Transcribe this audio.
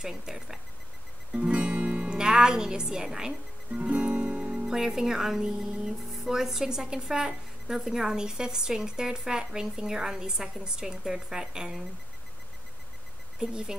String, third fret. Now you need your C add 9. Pointer finger on the fourth string, second fret, middle finger on the fifth string, third fret, ring finger on the second string, third fret, and pinky finger.